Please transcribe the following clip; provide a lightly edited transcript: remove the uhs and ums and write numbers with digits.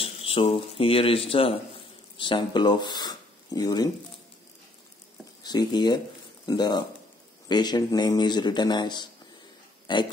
So here is the sample of urine. See here, the patient name is written as.